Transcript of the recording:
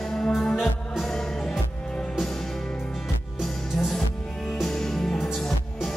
Wonder, does it really matter?